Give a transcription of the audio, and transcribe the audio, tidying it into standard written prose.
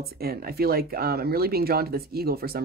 In. I feel like I'm really being drawn to this eagle for some